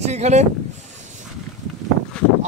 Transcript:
এখানে।